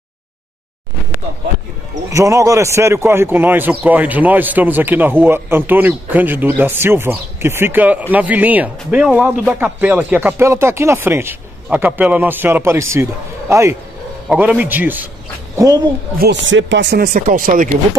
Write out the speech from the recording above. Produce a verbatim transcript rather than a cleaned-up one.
Jornal Agora é Sério, corre com nós, o corre de nós. Estamos aqui na rua Antônio Cândido da Silva, que fica na Vilinha, bem ao lado da capela aqui. A capela está aqui na frente, a Capela Nossa Senhora Aparecida. Aí, agora me diz, como você passa nessa calçada aqui? Eu vou